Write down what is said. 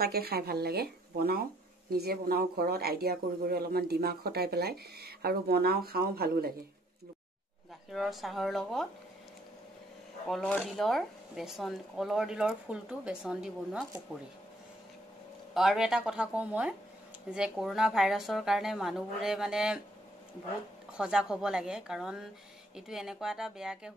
সঁচাকৈ খাই ভাল লাগে। বনাওঁ, নিজে বনাওঁ ঘৰত, আইডিয়া কৰি কৰি অলপমান দিমাগ খটাই পেলাই আৰু বনাওঁ, খাওঁ, ভালো লাগে। গাখীৰৰ চাহৰ লগত কলৰ ডিলৰ বেচন, কলৰ ডিলৰ ফুলটো বেচন দি বনোৱা পকৰী। আৰু এটা কথা কওঁ মই যে কৰোণা ভাইৰাছৰ কাৰণে মানুহবোৰে মানে বহুত সজাগ হ'ব লাগে, কাৰণ এইটো এনেকুৱা এটা বেয়াকৈ।